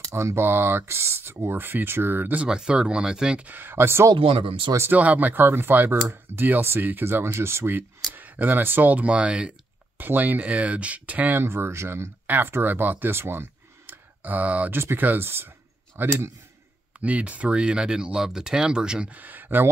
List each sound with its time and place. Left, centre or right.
0.1 s speech: right
2.4 s speech: centre
3.4 s speech: right
4.9 s speech: right
9.9 s speech: right
11.4 s speech: right
12.3 s speech: right
14.8 s speech: right
17.0 s speech: right
19.0 s speech: right